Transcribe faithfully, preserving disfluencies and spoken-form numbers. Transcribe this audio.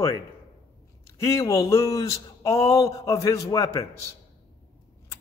He will lose all of his weapons.